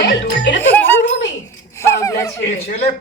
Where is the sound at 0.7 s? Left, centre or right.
Centre.